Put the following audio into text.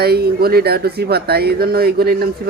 এই গলিটা একটু চিপা, তাই এই জন্য এই গলির নাম চিপা।